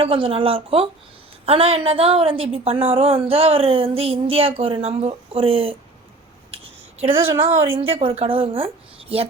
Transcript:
கொஞ்சம் நல்லாயிருக்கும். ஆனால் என்ன தான் அவர் வந்து இப்படி பண்ணாரோ வந்து அவர் வந்து இந்தியாவுக்கு ஒரு கிட்டத்தட்ட சொன்னால் அவர் இந்தியாவுக்கு ஒரு கடவுளுங்க.